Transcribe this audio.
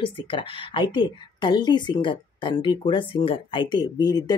శిఖర. అయితే తల్లి సింగర్, తండ్రి కూడా సింగర్. అయితే వీరిద్దరి.